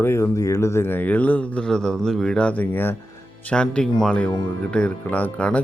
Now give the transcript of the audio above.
வந்து எழுதுங்க. எழுதுறதை வந்து விடாதீங்க. சாண்டிங் மாலை உங்ககிட்ட இருக்குன்னா கணக்கு.